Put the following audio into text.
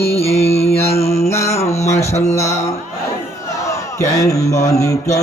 মাশাল্লাহ কেমন।